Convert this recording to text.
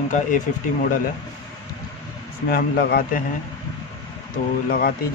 का A50 model है। इसमें हम लगाते हैं तो लगाते ही।